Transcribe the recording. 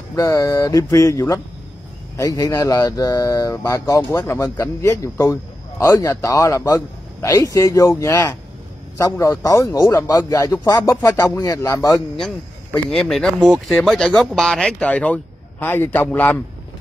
Đêm khuya nhiều lắm. Hiện nay là bà con của bác làm ơn cảnh giác giùm tôi, ở nhà trọ làm ơn đẩy xe vô nhà, xong rồi tối ngủ làm ơn gài chút phá bóp phá trong nghe, làm ơn nhắn. Bây giờ em này nó mua xe mới trả góp có 3 tháng trời thôi, hai vợ chồng làm.